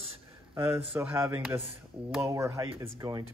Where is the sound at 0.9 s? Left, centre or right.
Centre.